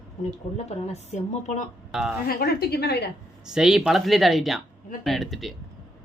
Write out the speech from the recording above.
உனக்கு கொல்ல போறானா செம்ம பழம். கொண்டு தூக்கி மேல வைடா. செய் பழத்திலே தடவிட்டான். என்ன? எடுத்துட்டு.